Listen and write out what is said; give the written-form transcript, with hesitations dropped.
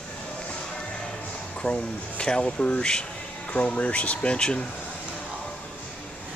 Chrome calipers, chrome rear suspension.